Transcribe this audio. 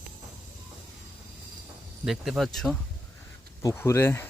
দেখতে পাচ্ছ পুকুরে।